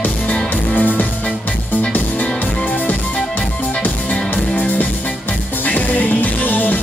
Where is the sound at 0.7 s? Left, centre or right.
Left.